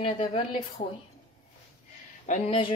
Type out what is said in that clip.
دابا les fruits، عندنا.